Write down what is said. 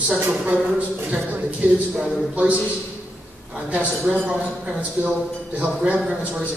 Sexual predators, protecting the kids rather than places. I passed a grandparents bill to help grandparents raise